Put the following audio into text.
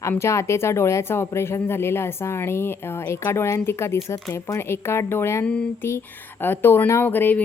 आमच्या आतेचा डोळ्याचा ऑपरेशन झालेला असा आणि एका डोळ्यान तिका दिसत नाही, पण एका डोळ्यान ती तोरणा वगैरे.